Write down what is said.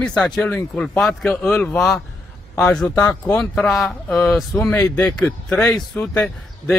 Acelui inculpat că îl va ajuta contra sumei de cât? 300 de